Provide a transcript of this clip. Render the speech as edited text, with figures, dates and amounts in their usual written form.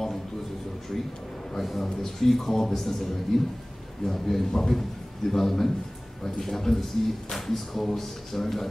In 2003, right? There's three core business that we're in. Yeah, we are in property development. Right? If you happen to see East Coast, Serangoon.